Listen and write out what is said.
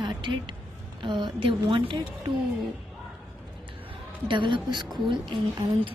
They wanted to develop a school in Anantapur.